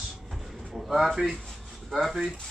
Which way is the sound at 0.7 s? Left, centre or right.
Centre.